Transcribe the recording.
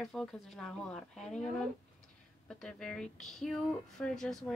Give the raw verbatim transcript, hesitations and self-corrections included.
Careful because there's not a whole lot of padding in them. But they're very cute for just wearing.